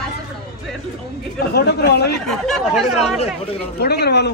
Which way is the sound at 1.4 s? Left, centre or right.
Left.